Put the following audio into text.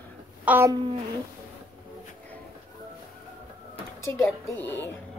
To get the